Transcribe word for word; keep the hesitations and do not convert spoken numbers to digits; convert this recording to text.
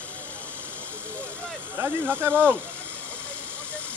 Radim za tebou!